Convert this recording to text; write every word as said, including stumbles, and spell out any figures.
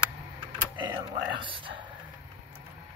And last.